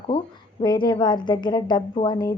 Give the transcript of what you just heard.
వేరే వారి దగ్గర డబ్బు అనేది.